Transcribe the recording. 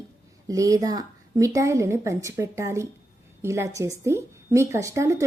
లేదా మిఠాయిలను పంచిపెట్టాలి. ఇలా చేస్తే మీ కష్టాలు.